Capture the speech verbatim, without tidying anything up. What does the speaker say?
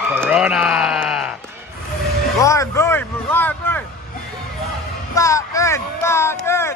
Corona! Ryan Bowie, Ryan Bowie! Batman, Batman!